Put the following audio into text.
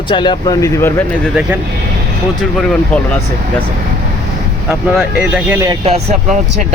চাইলে আপনারা নিতে পারবেন। এই যে দেখেন প্রচুর পরিমাণ ফলন আছে গাছে। আপনারা এই দেখেন একটা আছে আপনার হচ্ছে।